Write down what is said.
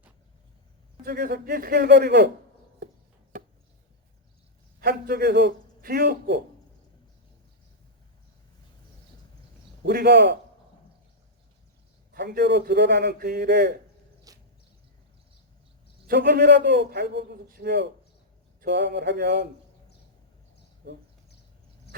한쪽에서 낄낄거리고 한쪽에서 비웃고 우리가 강제로 드러나는 그 일에 조금이라도 발버둥치며 저항을 하면.